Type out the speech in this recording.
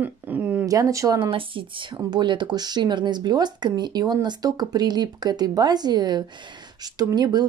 Я начала наносить более такой шиммерный с блестками, и он настолько прилип к этой базе, что мне было